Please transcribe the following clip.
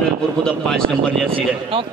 ᱢᱩᱨᱢᱩ ᱫᱚ 5 ᱱᱚᱢᱵᱚᱨ ᱡᱟᱹᱨᱥᱤ ᱨᱮ᱾